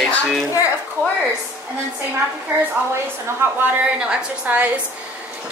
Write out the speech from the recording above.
Aftercare, of course. And then same aftercare as always, so no hot water, no exercise.